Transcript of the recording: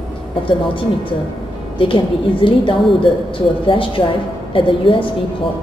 Of the multimeter. They can be easily downloaded to a flash drive at the USB port.